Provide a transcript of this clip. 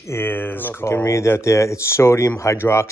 Is called, you can read that there. It's sodium hydroxide.